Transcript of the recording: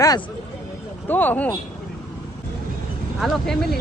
રાજ તો હું હાલો ફેમિલી.